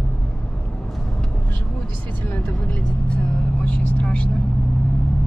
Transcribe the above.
Вживую действительно это выглядит очень страшно.